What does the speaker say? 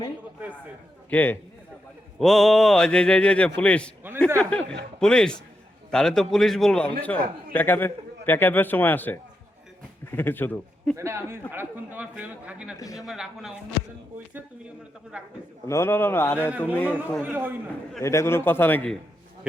কে? ও ও, এই যে, যে, যে, যে, পুলিশ, পুলিশ, তাহলে তো পুলিশ বলবা, বুঝছো? প্যাকআপের সময় আসে শুধু। আমি সারাক্ষণ তোমার ফ্রেমে থাকি না, তুমি আমার রাখো না, অন্যজন কইছে, তুমি আমার তখন রাখতেছো। No no no no, আরে তুমি এটা কোনো কথা নাকি?